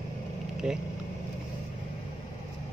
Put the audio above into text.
Oke.